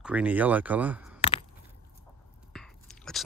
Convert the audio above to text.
Greeny yellow colour. It's